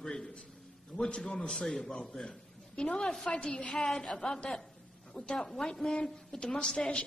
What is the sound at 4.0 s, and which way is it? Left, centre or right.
Speech, left.